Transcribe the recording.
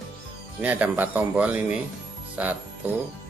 Ini ada 4 tombol ini, 1,